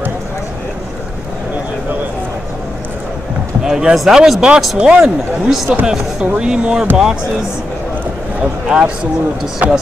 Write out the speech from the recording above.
All right, guys, that was box one. We still have three more boxes of absolute disgusting.